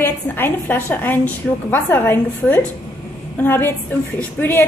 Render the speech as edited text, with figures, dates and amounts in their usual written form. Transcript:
Jetzt in eine Flasche einen Schluck Wasser reingefüllt und habe jetzt spüle jetzt.